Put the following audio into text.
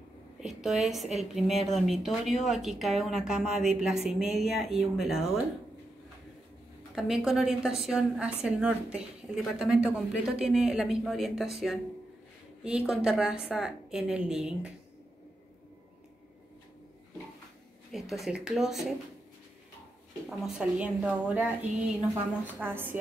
Esto es el primer dormitorio. Aquí cabe una cama de plaza y media y un velador. También con orientación hacia el norte. El departamento completo tiene la misma orientación y con terraza en el living. Esto es el closet. Vamos saliendo ahora y nos vamos hacia